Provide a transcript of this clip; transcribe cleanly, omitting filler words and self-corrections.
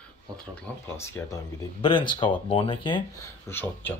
Atroflar plastik doimgidek. Birinchi qavat bo'lgandan keyin reshotka.